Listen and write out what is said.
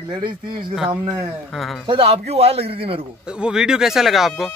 Ladies थी उसके सामने। हाँ। शायद आपकी आवाज लग रही थी मेरे को। वो वीडियो कैसा लगा आपको?